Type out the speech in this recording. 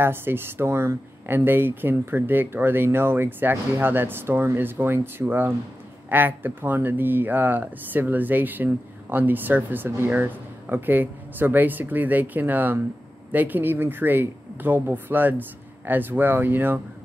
A storm, and they can predict, or they know exactly how that storm is going to act upon the civilization on the surface of the earth. Okay, so basically they can even create global floods as well, you know.